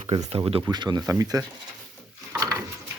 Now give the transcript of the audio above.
Zostały dopuszczone samice.